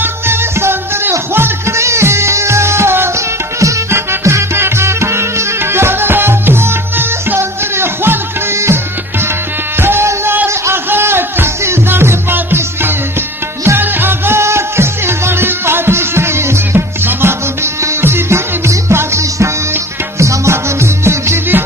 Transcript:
نوې سندرې خوند کړې، نوې سندرې خوند کړې، لاړې هغه کیسې زړې پاتې شوې، لاړې هغه کیسې زړې پاتې شوې، زما د مینې ګیلې مې پاتې شوې، زما د مینې ګیلې.